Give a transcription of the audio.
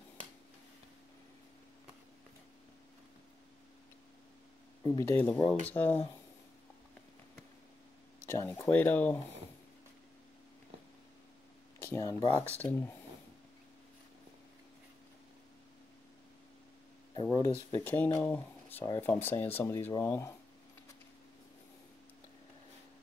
Ruby De La Rosa, Johnny Cueto, Keon Broxton, Arodys Vizcaino. Sorry if I'm saying some of these wrong.